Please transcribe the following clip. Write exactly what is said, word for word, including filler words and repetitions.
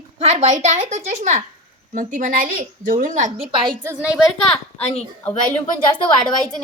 फार वाईट आहे तो चष्मा. मग ती म्हणाली, जवळून अगदी पाहायचंच नाही बरं का आणि व्हॉल्यूम पण जास्त वाढवायचं.